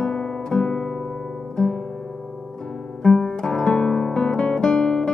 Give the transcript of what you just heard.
(no speech)